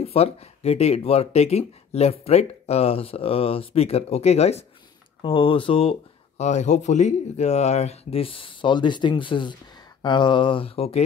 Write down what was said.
For getting, for taking left right speaker. Okay guys, so hopefully this all these things is okay.